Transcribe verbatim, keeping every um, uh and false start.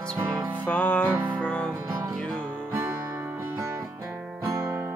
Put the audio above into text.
Me far from you.